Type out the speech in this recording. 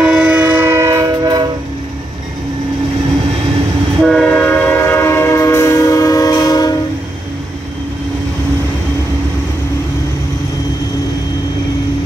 (no speech)